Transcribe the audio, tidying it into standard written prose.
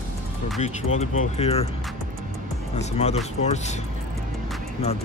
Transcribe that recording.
For beach volleyball here and some other sports. Not